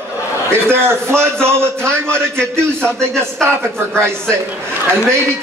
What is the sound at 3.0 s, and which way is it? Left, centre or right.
Speech, centre.